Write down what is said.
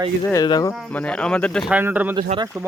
গেছে। এই দেখো, মানে আমাদেরটা 9:30টার মধ্যে সারা।